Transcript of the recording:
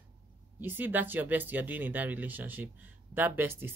You see, that's your best you're doing in that relationship. That best is